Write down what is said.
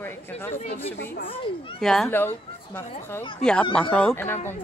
Ik erachter of zoiets. Ja. Of loop, mag toch ook? Ja, het mag ook. En dan komt